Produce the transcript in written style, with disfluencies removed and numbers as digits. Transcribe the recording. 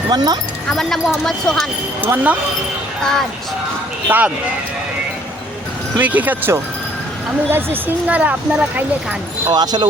তোমার নাম? আমার নাম মোহাম্মদ সোহান। তোমার নাম? তাজ। তাজ। তুমি কি খাচ্ছ? আমি খাচ্ছি সিঙ্গারা, আপনারা খাইলে খান। ও আসলে।